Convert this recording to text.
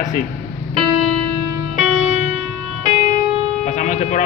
Así. Pasamos de por